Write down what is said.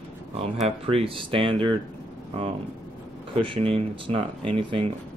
Have pretty standard cushioning. It's not anything